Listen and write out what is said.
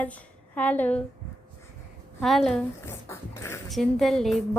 Hello hello చింతల్లి.